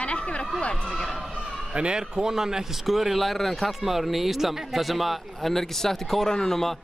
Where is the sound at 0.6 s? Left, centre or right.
Left.